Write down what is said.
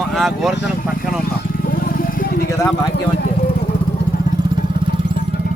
ఆ గోవర్ధనం పక్కన ఉన్నాం. ఇది కదా భాగ్యం అంటే.